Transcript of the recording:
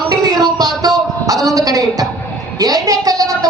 ರೂಪ ಆತು, ಅದನ್ನೊಂದು ಕಡೆ ಇಟ್ಟ. ಎರಡನೇ ಕಲ್ಲನ್ನ.